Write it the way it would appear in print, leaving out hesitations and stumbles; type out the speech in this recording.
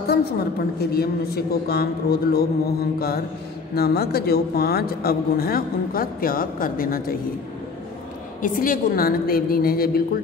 आत्मसमर्पण के लिए मनुष्य को काम, क्रोध, लोभ, मोह, अहंकार नामक जो 5 अवगुण हैं उनका त्याग कर देना चाहिए। इसलिए गुरु नानक देव जी ने ये बिल्कुल।